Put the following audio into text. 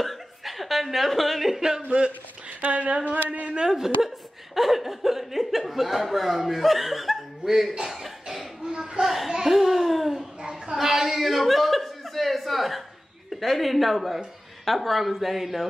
Another one in the books. Another one in the books. Another one in the books. My eyebrow messed up and wet. Nah, you ain't get no cup. She said something. They didn't know, babe. I promise they ain't know.